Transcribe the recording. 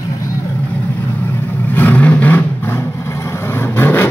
(no speech)